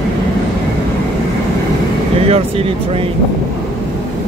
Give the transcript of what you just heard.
New York City train.